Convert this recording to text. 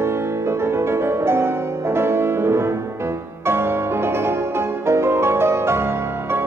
(no speech)